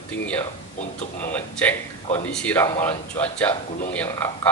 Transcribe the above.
Pentingnya untuk mengecek kondisi ramalan cuaca gunung yang akan.